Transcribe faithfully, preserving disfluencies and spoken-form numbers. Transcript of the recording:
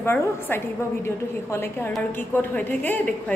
বাৰু চাই থাকিব ভিডিঅ'টো শেষলৈকে আৰু কি ক'ত হৈ থাকে দেখুৱাই।